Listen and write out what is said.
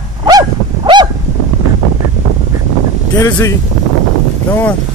Get it, Ziggy. Go on.